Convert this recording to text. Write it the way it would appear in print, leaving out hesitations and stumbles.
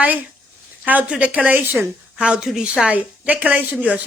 How to decoration, how to design decoration yourself.